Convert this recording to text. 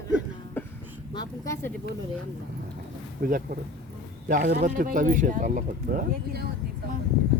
मग आपण कशासाठी बोलवलं यांना? पूजा करू. त्या अगरबत्तीचा विषय चालला फक्त.